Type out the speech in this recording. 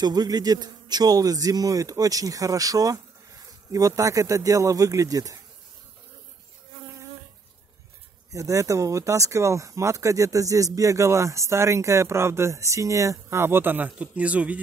Все выглядит. Пчелы зимуют очень хорошо. И вот так это дело выглядит. Я до этого вытаскивал. Матка где-то здесь бегала. Старенькая, правда, синяя. А, вот она, тут внизу, видите?